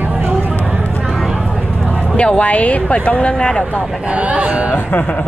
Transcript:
เดี๋ยวไว้เปิดกล้องเรื่องหน้าเดี๋ยวตอบแล้วกัน